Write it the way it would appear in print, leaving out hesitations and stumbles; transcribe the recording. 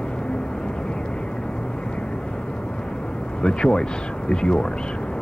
The choice is yours.